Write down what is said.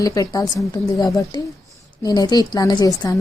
పెట్టాల్సి ఉంటుంది కాబట్టి నేనైతే ఇట్లానే చేస్తాను.